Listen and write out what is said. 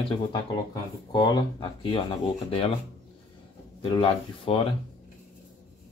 Eu vou estar colocando cola aqui, ó, na boca dela, pelo lado de fora.